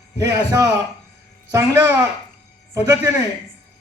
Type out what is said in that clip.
हे अशा चांगल्या पद्धतीने.